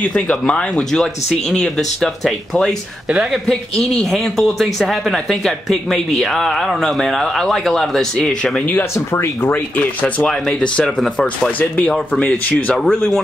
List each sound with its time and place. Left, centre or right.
0.0 s speech: centre
3.4 s speech: centre
8.9 s speech: left
9.5 s speech: left
10.2 s speech: centre
11.7 s speech: centre
12.7 s speech: centre